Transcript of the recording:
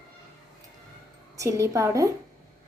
Chilli powder.